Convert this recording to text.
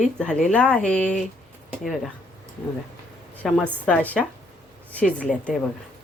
झालेला आहे. हे बघा, हे बघा, अशा मस्त अशा शिजल्या ते बघा.